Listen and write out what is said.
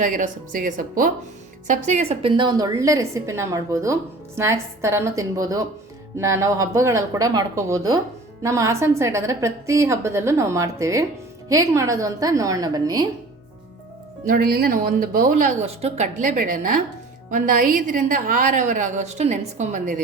ಆಗಿರೋ ಸಬ್ಸಿಗೆ ಸೊಪ್ಪು. ಸಬ್ಸಿಗೆ ಸೊಪ್ಪಿಂದ ಒಂದು ಒಳ್ಳೆ ರೆಸಿಪಿನ ಮಾಡ್ಬೋದು. ಸ್ನ್ಯಾಕ್ಸ್ ಥರನೂ ತಿನ್ಬೋದು, ನಾವು ಹಬ್ಬಗಳಲ್ಲಿ ಕೂಡ ಮಾಡ್ಕೋಬೋದು. ನಮ್ಮ ಹಾಸನ ಸೈಡ್ ಅಂದರೆ ಪ್ರತಿ ಹಬ್ಬದಲ್ಲೂ ನಾವು ಮಾಡ್ತೀವಿ. ಹೇಗೆ ಮಾಡೋದು ಅಂತ ನೋಡೋಣ ಬನ್ನಿ. ನೋಡಿ, ಇಲ್ಲಿ ನಾನು ಒಂದು ಬೌಲ್ ಆಗುವಷ್ಟು ಕಡಲೆಬೇಳೆನ ಒಂದು 5ರಿಂದ 6 ಅವರ್ ಆಗುವಷ್ಟು ನೆನೆಸ್ಕೊಂಡ್ಬಂದಿದ್ದೀವಿ.